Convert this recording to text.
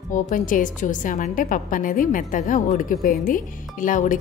Open చేసి చూసామంటే పప్పు అనేది మెత్తగా ఉడికిపోయింది. ఇలా